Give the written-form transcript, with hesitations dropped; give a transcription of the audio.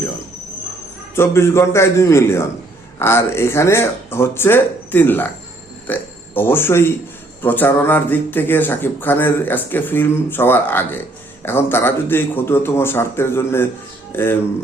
24 ঘন্টায় 2 মিলিয়ন, আর এখানে হচ্ছে 3 লাখ। তাই অবশ্যই প্রচারণার দিক থেকে শাকিব খানের এসকে ফিল্ম সবার আগে। এখন তারা যদি এই ক্ষুদ্রতম স্বার্থের জন্য